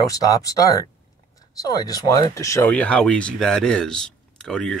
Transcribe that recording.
Stop start. So I just wanted to show you how easy that is. Go to your